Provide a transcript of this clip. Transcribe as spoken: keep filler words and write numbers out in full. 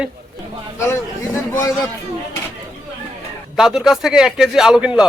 তাহলে ঈদের পরে যাচ্ছি। দাদুর কাছ থেকে এক কেজি আলু কিনলাম।